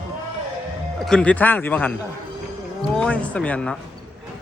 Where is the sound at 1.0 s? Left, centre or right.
Centre.